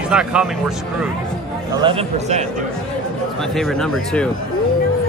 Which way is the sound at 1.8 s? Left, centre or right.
Centre.